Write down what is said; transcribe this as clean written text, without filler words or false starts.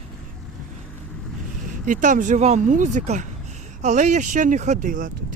І там жива музика, але я ще не ходила тут.